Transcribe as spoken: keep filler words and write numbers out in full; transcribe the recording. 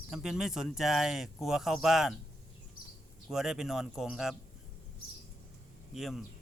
ทำเป็นไม่สนใจกลัวเข้าบ้าน กลัวได้ไปนอนกรงครับ เยี่ยม